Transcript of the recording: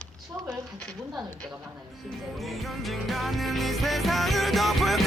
추억을 같이 못 나눌 때가 많아요, 실제로. 언젠가는 이 세상을 덮을.